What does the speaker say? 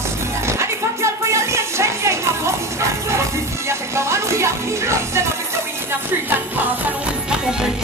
And if a girl for your lane, check yeah, you have up. But if we a take a man, we a keep. Them have to we in a street and park and we have to.